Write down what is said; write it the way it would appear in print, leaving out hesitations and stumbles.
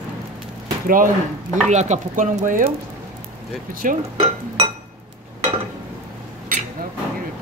브라운 물을 아까 볶아놓은 거예요? 네. 그렇죠? 여기다 고기를.